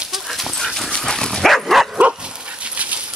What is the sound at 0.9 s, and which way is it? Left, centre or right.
Dog, centre.